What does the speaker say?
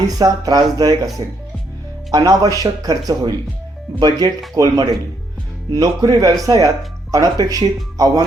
काहीसा त्रासदायक असेल. अनावश्यक खर्च होईल. बजेट कोलमडेल. नोकरी व्यवसायात अनपेक्षित आव्हान.